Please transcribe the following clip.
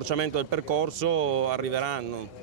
Del percorso arriveranno.